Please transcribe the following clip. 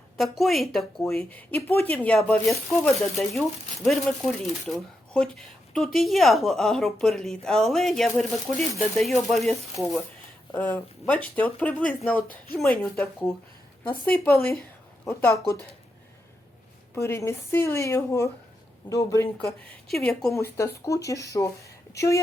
Такої і такої. І потім я обов'язково додаю вермикуліту. Хоч тут і є агроперліт, але я вермикуліт додаю обов'язково. Бачите, от приблизно от жменю таку насипали, отак от перемісили його добренько, чи в якомусь тазку, чи що. Що я